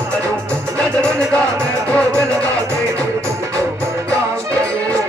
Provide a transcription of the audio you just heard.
करूं, लडवन का मैं भोग लगा के फिर तुझको प्रणाम करूं।